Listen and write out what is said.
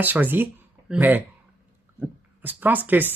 Choisi, mais je pense que.